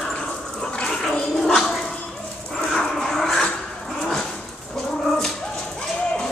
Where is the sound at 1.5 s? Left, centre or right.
Centre.